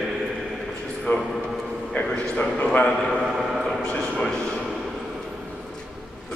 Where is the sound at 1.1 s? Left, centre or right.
Left.